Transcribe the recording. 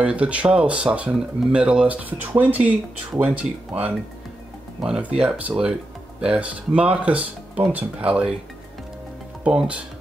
The Charles Sutton medalist for 2021, one of the absolute best, Marcus Bontempelli. Bont.